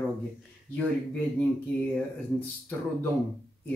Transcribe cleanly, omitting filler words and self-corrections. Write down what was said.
Юрик, бедненький, с трудом.